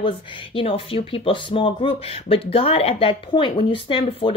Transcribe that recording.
Was, a few people, small group. But God, at that point, when you stand before the